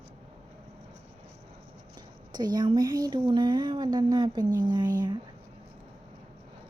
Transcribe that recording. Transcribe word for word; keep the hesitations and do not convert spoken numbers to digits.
จะยังไม่ให้ดูนะว่าด้านหน้าเป็นยังไงอะ